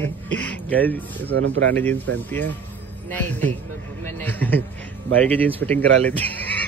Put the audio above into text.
Guys Sonam पुरानी jeans पहनती है। नहीं, मैं नहीं। भाई की जीन्स फिटिंग करा लेती है।